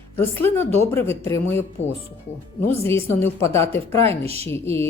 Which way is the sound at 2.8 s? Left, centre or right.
Centre.